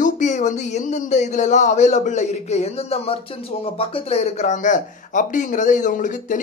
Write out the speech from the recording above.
UPI வந்து எந்தெந்த இதுலலாம் அவைலபிளில் இருக்குது, எந்தெந்த மர்ச்சன்ட்ஸ் உங்கள் பக்கத்தில் இருக்கிறாங்க அப்படிங்கிறத இது உங்களுக்கு.